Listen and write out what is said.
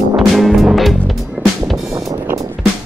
(no speech)